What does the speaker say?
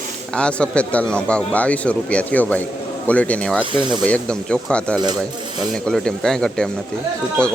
આ સફેદ તલનો ભાવ 2200 રૂપિયા થયો ભાઈ. ક્વોલિટીની વાત કરીએ તો ભાઈ, એકદમ ચોખ્ખા તલ હે ભાઈ. તલની ક્વોલિટીમાં કાંઈ ઘટે એમ નથી, સુપર.